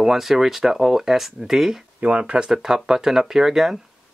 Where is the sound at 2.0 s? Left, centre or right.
Centre.